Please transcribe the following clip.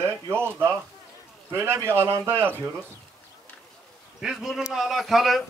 Yolda böyle bir alanda yapıyoruz. Biz bununla alakalı.